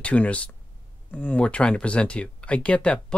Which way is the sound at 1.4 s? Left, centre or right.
Left.